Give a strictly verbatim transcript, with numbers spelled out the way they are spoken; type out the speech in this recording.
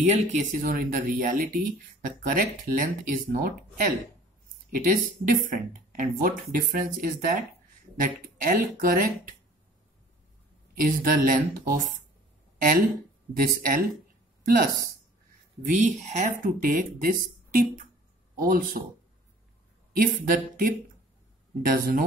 Real cases or in the reality, the correct length is not L, it is different. And what difference is that? That L correct is the length of L, this L, plus we have to take this tip also. If the tip does not